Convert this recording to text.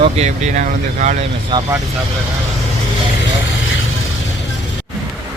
Okay, எப்படி நாங்கள் வந்து காலை சாப்பாடு சாப்பிட்றதுக்காக.